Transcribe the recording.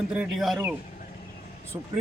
రెడ్డి గారు సుప్రీం.